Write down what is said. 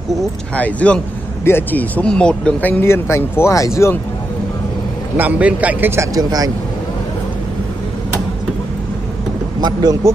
Cũ Hải Dương, địa chỉ số 1 đường Thanh Niên, thành phố Hải Dương, nằm bên cạnh khách sạn Trường Thành. Mặt đường quốc.